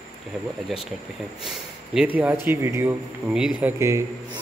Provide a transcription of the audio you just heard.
जो है वो एडजस्ट करते हैं। ये थी आज की वीडियो। उम्मीद है कि।